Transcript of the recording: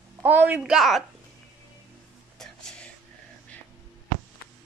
All you've got.